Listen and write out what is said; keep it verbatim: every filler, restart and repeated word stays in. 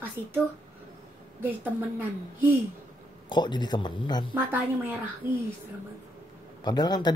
Pas itu jadi temenan. Hi. Kok jadi temenan? Matanya merah. Ih, serem banget. Padahal kan tadi.